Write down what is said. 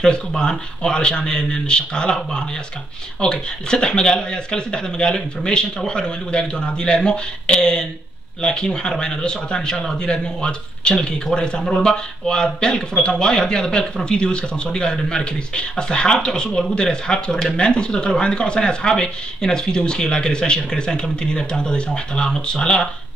U baahan oo calashaan shaqaalaha u baahan ayaa iskale. Okay, saddex magaalo ayaa iskale. Saddexda magaalo informationka waxoo dhan waan la wadaagi doonaa haddii la idmo, laakiin waxaan rabaa inaad la socotaan insha Allah haddii la idmo, oo aad channelkayga ka warhaysaan mar walba oo aad bellka furataan, waayo haddii aad bellka furan videoskaasaan soo dhigayo dhan ma arki karaysid. Asxaabta cusub oo lagu daray asxaabtii hore dhammaantiin sidoo kale waxaan idinka codsanaya, asxaabe, inaad videoska ilaa garaysaan, share garaysaan, comment reebtaan dadaysaan wax talaa ama tusaale ah.